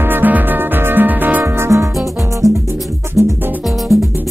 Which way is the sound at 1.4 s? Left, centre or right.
Right.